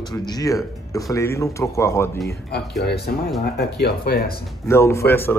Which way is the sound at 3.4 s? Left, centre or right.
Left.